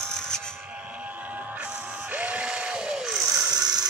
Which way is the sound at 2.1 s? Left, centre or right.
Right.